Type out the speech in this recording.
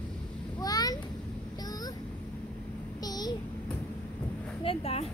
1, 2, 3. ಎಂತ?